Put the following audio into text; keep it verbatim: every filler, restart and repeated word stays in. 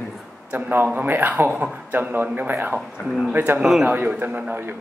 จำนองก็ไม่เอา จำนนก็ไม่เอาไม่จำนนเอาอยู่จำนนเอาอยู่